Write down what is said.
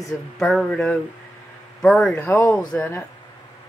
Of bird holes in it.